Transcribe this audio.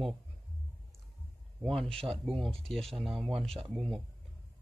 Up. One shot boom up station and one shot boom up.